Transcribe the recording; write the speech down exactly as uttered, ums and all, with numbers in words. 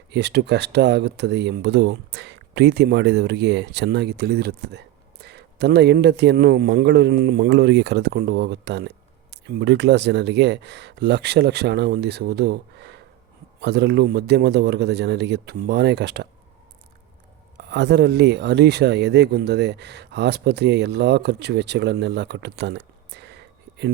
ಎಷ್ಟು ಕಷ್ಟ ಆಗುತ್ತದೆ ಎಂಬುದು ಪ್ರೀತಿ ಮಾಡಿದವರಿಗೆ ಚೆನ್ನಾಗಿ ತಿಳಿದಿರುತ್ತದೆ. ತನ್ನ ಹೆಂಡತಿಯನ್ನು ಮಂಗಳೂರಿನ ಮಂಗಳೂರಿಗೆ ಕರೆದುಕೊಂಡು ಹೋಗುತ್ತಾನೆ. ಮಿಡಲ್ ಕ್ಲಾಸ್ ಜನರಿಗೆ ಲಕ್ಷ ಲಕ್ಷ ಹಣ ಹೊಂದಿಸುವುದು, ಅದರಲ್ಲೂ ಮಧ್ಯಮದ ವರ್ಗದ ಜನರಿಗೆ ತುಂಬಾ ಕಷ್ಟ. ಅದರಲ್ಲಿ ಹರೀಶ ಎದೆಗುಂದದೆ ಆಸ್ಪತ್ರೆಯ ಎಲ್ಲ ಖರ್ಚು ವೆಚ್ಚಗಳನ್ನೆಲ್ಲ ಕಟ್ಟುತ್ತಾನೆ.